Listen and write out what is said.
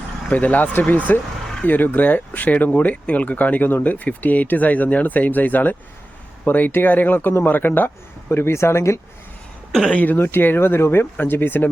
അപ്പോൾ ഇത് last piece ഈ ഒരു ഗ്രേ ഷെയ്ഡും കൂടി നിങ്ങൾക്ക് കാണിക്കുന്നുണ്ട്. 58 സൈസ് തന്നെയാണ്, സെയിം സൈസാണ്. അപ്പോൾ റേറ്റ് കാര്യങ്ങളൊക്കെ ഒന്നും മറക്കണ്ട. ഒരു പീസാണെങ്കിൽ 270 രൂപയും 5 പീസിന്റെ.